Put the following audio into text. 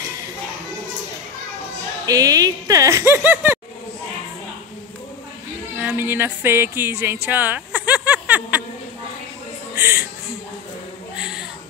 Eita! A menina feia aqui, gente, ó.